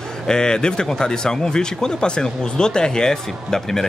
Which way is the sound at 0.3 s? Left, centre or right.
Centre.